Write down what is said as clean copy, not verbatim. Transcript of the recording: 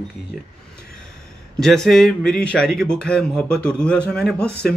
कीजिए। जैसे मेरी शायरी की बुक है मोहब्बत उर्दू है, उसमें मैंने बहुत।